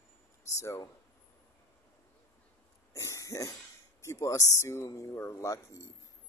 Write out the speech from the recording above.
So, people assume you are lucky.